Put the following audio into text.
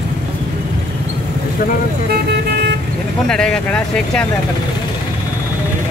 ఎన్నుకున్నాడే అక్కడ షేక్ చాంద్ అక్కడ.